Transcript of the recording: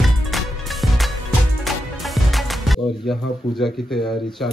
और यहाँ पूजा की तैयारी चालू।